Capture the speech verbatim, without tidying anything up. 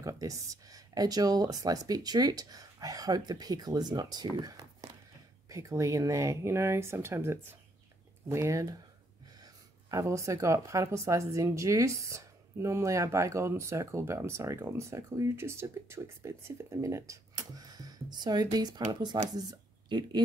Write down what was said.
Got this Edgel sliced beetroot. I hope the pickle is not too pickly in there. You know, sometimes it's weird. I've also got pineapple slices in juice. Normally I buy Golden Circle, but I'm sorry, Golden Circle, you're just a bit too expensive at the minute. So these pineapple slices, it is.